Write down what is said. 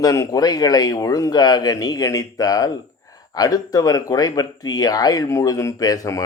உந்தன் குறைகளை ஒழுங்காக நீ கணித்தால் அடுத்தவர் குறை பற்றி ஆயுள் முழுதும் பேச.